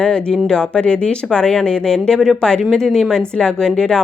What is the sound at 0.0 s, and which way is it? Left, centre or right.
Speech, centre.